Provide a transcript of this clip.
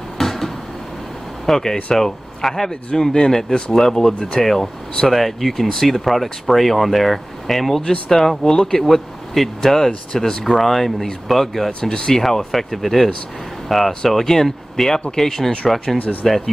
Okay, so I have it zoomed in at this level of detail so that you can see the product spray on there, and we'll just we'll look at what it does to this grime and these bug guts and just see how effective it is. So again, the application instructions is that you